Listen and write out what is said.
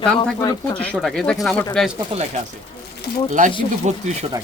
দাম থাকবে হলো 2500 টাকা। এই দেখেন আমার প্রাইস কত লেখা আছে, লাইভ কিন্তু 3200 টাকা।